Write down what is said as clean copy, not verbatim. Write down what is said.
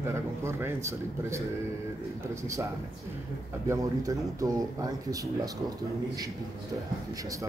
Concorrenza, le imprese sane. Abbiamo ritenuto anche sulla scorta di un incipit che ci è stato